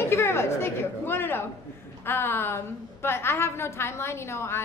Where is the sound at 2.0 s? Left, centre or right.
Left.